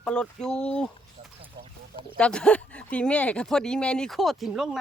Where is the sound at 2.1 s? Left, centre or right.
Centre.